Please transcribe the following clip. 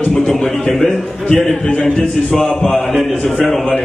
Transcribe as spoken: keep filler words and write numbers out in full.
Mutombo Dikembe, qui est représenté ce soir par l'un de ses frères, on va.